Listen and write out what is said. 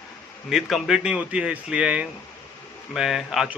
नींद कंप्लीट नहीं होती है, इसलिए मैं आ चुका।